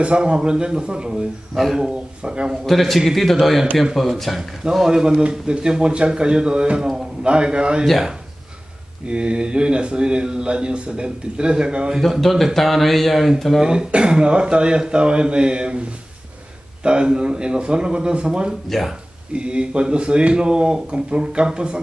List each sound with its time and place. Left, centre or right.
0.0 s a man's voice: right
2.6 s speech: centre
4.8 s a man's voice: centre
9.0 s a man's voice: right
12.0 s speech: centre
13.6 s a man's voice: right
16.8 s a man's voice: right
18.7 s speech: centre
19.3 s a man's voice: right